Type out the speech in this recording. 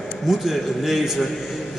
Moeten leven.